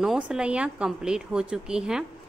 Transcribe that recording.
9 सिलाइयाँ complete हो चुकी हैं।